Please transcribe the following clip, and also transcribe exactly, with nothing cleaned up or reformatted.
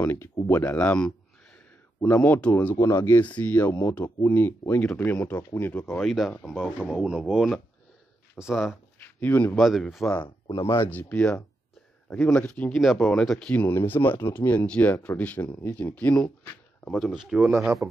Ni kikubwa dalamu. Kuna moto, unaweza kuwa na wa gesi au moto wa kuni. Wengi tunatumia moto wa kuni tu wa kawaida ambao kama huu unavyoona. Sasa hivyo ni baadhi ya vifaa. Kuna maji pia, lakini kuna kitu kingine hapa wanaita kinu. Nimesema tunatumia njia ya tradition. Hiki ni kinu ambacho tunachokiona hapa.